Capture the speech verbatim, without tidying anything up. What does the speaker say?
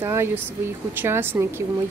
Вітаю своїх учасників.